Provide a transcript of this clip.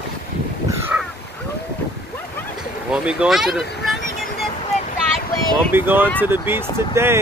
Won't be going to the I was running and this went sideways. Won't be going to the beach today.